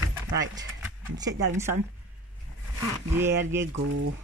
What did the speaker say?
Right, and sit down, son. There you go.